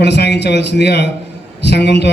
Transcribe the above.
కొనసాగించవలసిందిగా సంఘం.